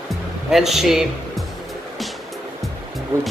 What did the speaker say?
L shape with